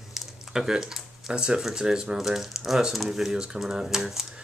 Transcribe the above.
Okay, that's it for today's mail day. I'll have some new videos coming out here.